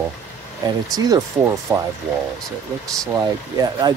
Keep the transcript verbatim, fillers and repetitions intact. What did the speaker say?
And it's either four or five walls. It looks like, yeah, I,